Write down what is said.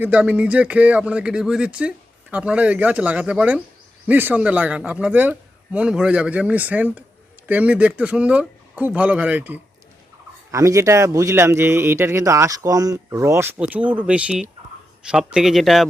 কিন্তু আমি নিজে খেয়ে আপনাদেরকে রিভিউ দিচ্ছি, আপনারা এই গাছ লাগাতে পারেন, নিঃসন্দেহে লাগান, আপনাদের মন ভরে যাবে। যেমনি সেন্ট তেমনি দেখতে সুন্দর, খুব ভালো ভ্যারাইটি। আমি যেটা বুঝলাম যে এইটার কিন্তু আঁশ কম, রস প্রচুর বেশি। সব থেকে যেটা।